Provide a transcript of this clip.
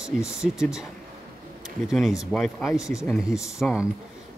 Is seated between his wife Isis and his son.